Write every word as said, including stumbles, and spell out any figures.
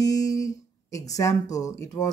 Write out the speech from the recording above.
Example, it was.